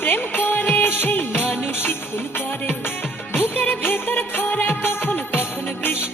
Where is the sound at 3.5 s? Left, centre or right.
Left.